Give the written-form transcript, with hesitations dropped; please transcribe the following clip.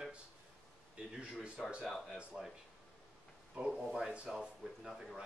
It usually starts out as like boat all by itself with nothing around.